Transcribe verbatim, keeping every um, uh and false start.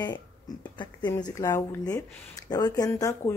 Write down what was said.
M pa ka kite mizik la woule. Lè weekend tankou.